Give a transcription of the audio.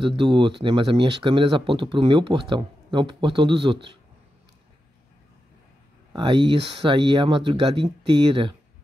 Do outro, né? Mas as minhas câmeras apontam para o meu portão, não para o portão dos outros. Aí isso aí é a madrugada inteira.